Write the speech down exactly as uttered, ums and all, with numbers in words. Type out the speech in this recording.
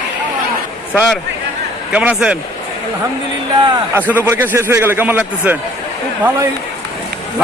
Sir, কেমন আছেন? আলহামদুলিল্লাহ। আজকে তো পরীক্ষা শেষ হয়ে গেল, কেমন লাগতেছে? খুব ভালোই।